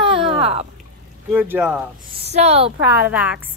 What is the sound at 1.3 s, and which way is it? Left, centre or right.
Speech, centre.